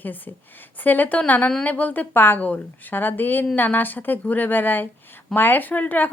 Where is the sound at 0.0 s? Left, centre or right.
Left.